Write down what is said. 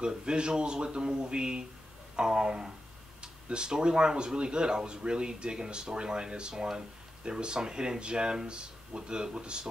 Good visuals with the movie. The storyline was really good. I was really digging the storyline this one. There was some hidden gems with the